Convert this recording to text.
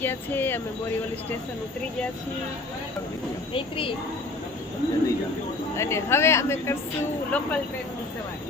ગયા છે. અમે બોરીવલી સ્ટેશન ઉતરી ગયા છીએ, મૈત્રી. અને હવે અમે કરશું લોકલ ટ્રેનની સવારી.